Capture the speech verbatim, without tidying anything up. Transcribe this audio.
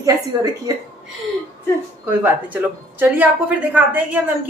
कैसी हो रखी है। कोई बात नहीं, चलो चलिए आपको फिर दिखाते हैं कि हम नमकीन।